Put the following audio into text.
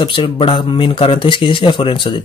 सबसे बड़ा मेन कारण था, इसकी वजह से एफोरेंस हो जाती।